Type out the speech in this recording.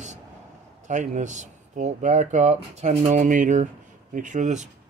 Tighten this bolt back up, 10 millimeter. Make sure this